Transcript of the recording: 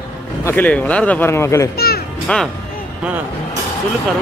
மக்களே விளாட்றத பாருங்க மக்களே. ஆ ஆ சொல்லுப்பா.